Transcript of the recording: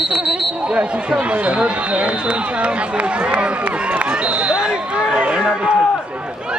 Yeah, she's coming later. Her parents are in town, so she's coming for the weekend. Yeah, they're not the type to stay here the whole